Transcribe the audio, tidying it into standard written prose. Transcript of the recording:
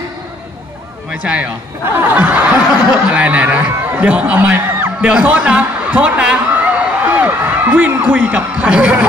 ไม่ใช่เหรอ อะไรไหนนะ เดี๋ยวเอาใหม่เดี๋ยวโทษนะ โทษนะ วินคุยกับใคร